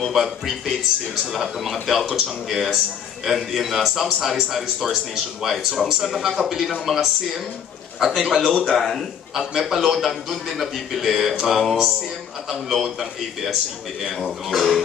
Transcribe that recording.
Mobile prepaid SIM sa lahat ng mga telco tiangges and in some sari-sari stores nationwide. So kung saan nakakabili ng mga SIM At may paloadan. At may paloadan, doon din nabibili ang SIM at ang load ng ABS-CBN. No?